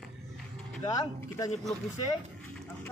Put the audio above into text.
Pegang, kita hanya perlu pusing.